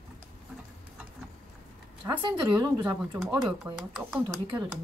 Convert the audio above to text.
자, 학생들은 이 정도 잡으면 좀 어려울 거예요. 조금 덜 익혀도 됩니다.